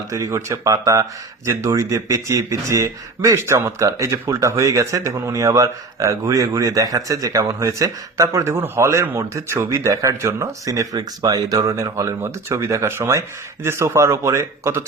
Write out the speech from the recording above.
তৈরি করছে, পাতা যে দড়ি দিয়ে পেঁচিয়ে পেঁচিয়ে, বেশ চমৎকার। এই যে ফুলটা হয়ে গেছে, দেখুন উনি আবার ঘুরিয়ে ঘুরিয়ে দেখাচ্ছে যে কেমন হয়েছে। তারপর দেখুন হলের মধ্যে ছবি দেখার জন্য, সিনেফ্লিক্স বা এই ধরনের হলের মধ্যে ছবি দেখার সময় যে সোফার ওপরে কত